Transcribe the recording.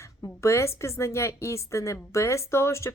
Без пізнання істини, без того, щоб